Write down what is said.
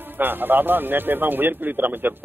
அதாவது நேற்று தான் உயர்கல்வித்துறை அமைச்சர்.